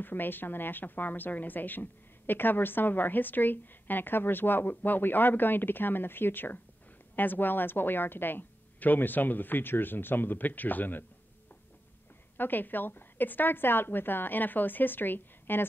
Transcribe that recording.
Information on the National Farmers Organization. It covers some of our history, and it covers what we are going to become in the future, as well as what we are today. Show me some of the features and some of the pictures in it. Okay, Phil. It starts out with NFO's history and is